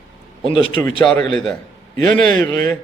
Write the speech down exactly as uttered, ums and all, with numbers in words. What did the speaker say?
ಒಂದಷ್ಟು ವಿಚಾರಗಳಿದೆ. ಏನೇ ಇರಲಿ.